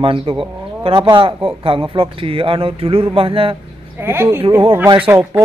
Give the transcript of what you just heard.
Itu kok. Kenapa kok gak ngevlog di anu dulu rumahnya itu dulu rumah Sopo.